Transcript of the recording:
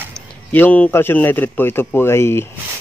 Yung calcium nitrate po, ito po ay